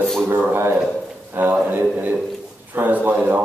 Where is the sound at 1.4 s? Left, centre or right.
Right.